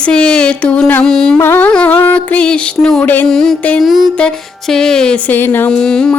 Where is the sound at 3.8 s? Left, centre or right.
Centre.